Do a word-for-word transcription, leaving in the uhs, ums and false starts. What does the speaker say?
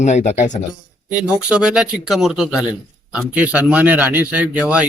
पुन्हा एकदा काय सांगाल? ते लोकसभेला शिक्कामोर्तब झालेलं. आमचे सन्मान्य राणेसाहेब जेव्हा.